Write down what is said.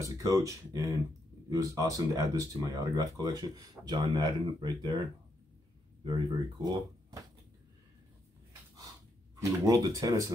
As a coach, and it was awesome to add this to my autograph collection. John Madden right there. Very, very cool. From the world of tennis,